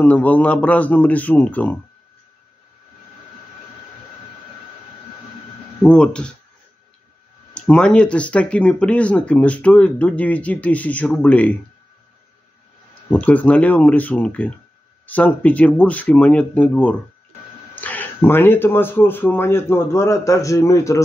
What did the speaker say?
Волнообразным рисунком. Вот. Монеты с такими признаками стоят до 9000 рублей. Вот как на левом рисунке. Санкт-Петербургский монетный двор. Монеты Московского монетного двора также имеют